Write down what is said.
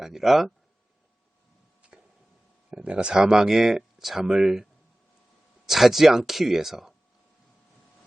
아니라 내가 사망의 잠을 자지 않기 위해서.